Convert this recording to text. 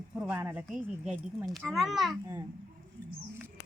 ఇప్పుడు వానలకి ఈ గడ్డికి మంచిగా.